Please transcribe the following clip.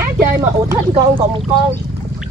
Chơi mà ụt hết con còn một con.